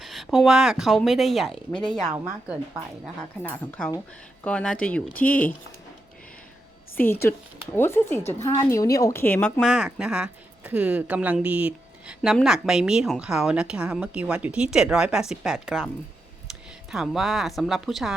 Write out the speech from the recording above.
เพราะว่าเขาไม่ได้ใหญ่ไม่ได้ยาวมากเกินไปนะคะ ขนาดของเขาก็น่าจะอยู่ที่ 4 จุดโอ้4.5 นิ้วนี่โอเคมาก ๆ นะคะ คือกำลังดีน้ำหนักใบมีดของเขานะคะ เมื่อกี้วัดอยู่ที่ 788 กรัม ถามว่าสำหรับผู้ชาย